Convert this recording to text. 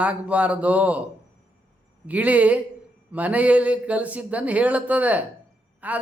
ಆಗಬಾರ್ದು. ಗಿಳಿ ಮನೆಯಲ್ಲಿ ಕಲಿಸಿದ್ದನ್ನು ಹೇಳುತ್ತದೆ.